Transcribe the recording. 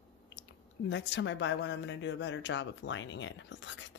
Next time I buy one, I'm going to do a better job of lining it. But look at